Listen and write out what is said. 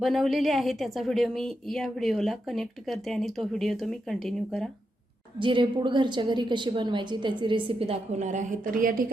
बनवलेली आहे. त्याचा व्हिडिओ मी या व्हिडिओला कनेक्ट करते आणि तो व्हिडिओ तुम्ही कंटिन्यू करा. जिरेपूड घरच्या घरी कशी बनवायची त्याची रेसिपी दाखवणार आहे. तर या ठिकाणी.